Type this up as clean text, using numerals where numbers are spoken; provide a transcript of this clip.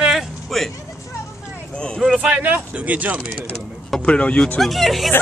Man? Wait. You want to fight now? Don't get jumped, man. I'll put it on YouTube.